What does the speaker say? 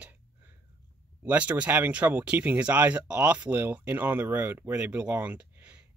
Lester was having trouble keeping his eyes off Lil and on the road, where they belonged.